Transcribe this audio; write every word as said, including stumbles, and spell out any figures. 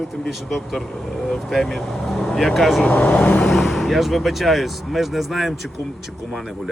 Тим більше доктор е, в темі. Я кажу, я ж вибачаюсь, ми ж не знаємо, чи кум, чи кума не гуляє.